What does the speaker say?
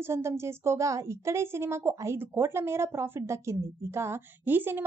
సొంతం చేసుకోగా ఇక్కడే సినిమాకు 5 కోట్ల మేర ప్రాఫిట్ దక్కింది. ఇక ఈ సినిమా.